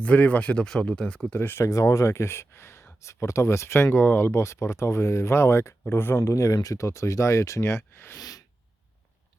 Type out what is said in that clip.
Wyrywa się do przodu ten skuter. Jeszcze jak założę jakieś sportowe sprzęgło albo sportowy wałek rozrządu, nie wiem, czy to coś daje, czy nie.